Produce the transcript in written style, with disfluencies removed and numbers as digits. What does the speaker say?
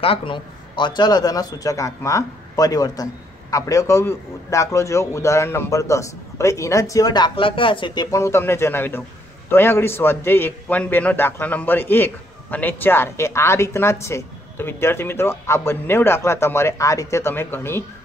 સૂચકાંકનું અચલ આધારના સૂચકાંકમાં પરિવર્તન. આપણે કયું દાખલો જોયો? ઉદાહરણ નંબર 10. હવે એના જ જેવા દાખલા કયા છે તે પણ હું તમને જણાવી દઉં. તો અહીંયા આગળ સ્વાધ્યાય 1.2નો દાખલા નંબર 1 અને 4 એ આ રીતના જ છે. તો વિદ્યાર્થી મિત્રો, આ બંને દાખલા તમારે આ રીતે તમે ગણી.